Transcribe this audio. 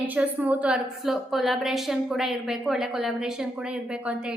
Ensure smooth work flow, collaboration ಕೂಡ ಇರಬೇಕು, ಒಳ್ಳೆ ಕೊಲಾಬ್ರೇಷನ್ ಕೂಡ ಇರಬೇಕು ಅಂತ.